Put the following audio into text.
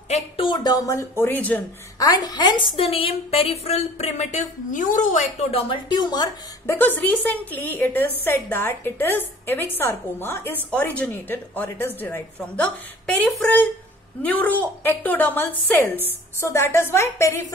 Ectodermal origin, and hence the name peripheral primitive neuroectodermal tumor, because recently it is said that it is Ewing sarcoma is originated or it is derived from the peripheral neuroectodermal cells. So that is why peripheral